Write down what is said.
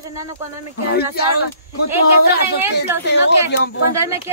Enano cuando él me quiere abrazar. Es que son ejemplos, sino que cuando él me quiere.